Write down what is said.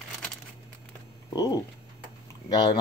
Ooh, got a